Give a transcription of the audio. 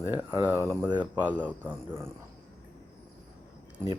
ఆడ వాళ్ళమ్మ దగ్గర పాలు తాగుతాను చూడండి. నీ.